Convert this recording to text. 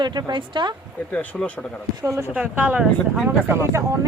এটার প্রাইসটা? এটা 1600 টাকা রাখবো। 1600 টাকা। কালার আছে আমার কাছে, এটা অনেক।